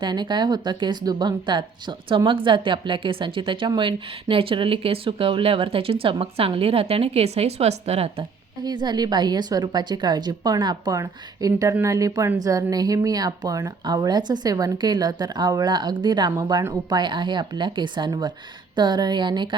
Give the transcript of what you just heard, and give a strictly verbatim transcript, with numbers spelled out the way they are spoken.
त्याने काय होतं, केस दुभंगतात, चमक जाते आपल्या केसांची. त्याच्यामुळे नॅचरली केस सुकवल्यावर त्याची चमक चांगली राहते आणि केसही स्वस्त राहतात. ही झाली बाह्य स्वरूपाची काळजी. पण आपण इंटरनली पण जर नेहमी आपण आवळ्याचं सेवन केलं तर आवळा अगदी रामबाण उपाय आहे आपल्या केसांवर. तर याने काय.